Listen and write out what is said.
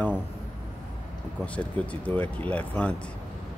Então, o conselho que eu te dou é que levante.